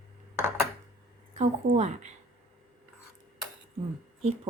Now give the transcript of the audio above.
ข้าวคั่ว พริกผ